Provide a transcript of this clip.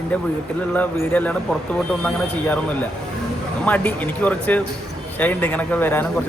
എന്റെ വീട്ടിലുള്ള വീഡിയോ അല്ലാണ്ട് പുറത്ത് പോയിട്ട് ഒന്നും അങ്ങനെ ചെയ്യാറൊന്നുമില്ല. മടി, എനിക്ക് കുറച്ച് ഷൈ ഉണ്ട് ഇങ്ങനെയൊക്കെ വരാനും കുറച്ച്.